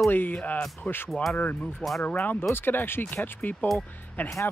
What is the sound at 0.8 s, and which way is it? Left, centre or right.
Speech, left.